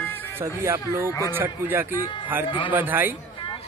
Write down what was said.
सभी आप लोगों को छठ पूजा की हार्दिक बधाई।